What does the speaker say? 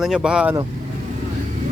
Ano nyo, baha ano?